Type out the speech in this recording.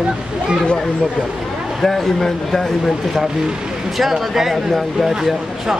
في لواء الموقر، دائما دائما تتعبي ان شاء الله دائما على أبناء البادية. ان شاء.